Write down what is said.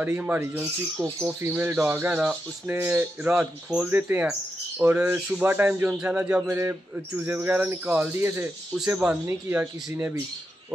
हमारी जो सी cocoa female dog है ना, उसने रात को खोल देते हैं और सुबह टाइम जो है ना, जब मेरे चूज़े वगैरह निकाल दिए थे उसे बंद नहीं किया किसी ने भी।